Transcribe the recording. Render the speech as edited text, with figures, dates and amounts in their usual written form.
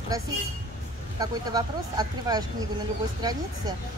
Спросить какой-то вопрос, открываешь книгу на любой странице.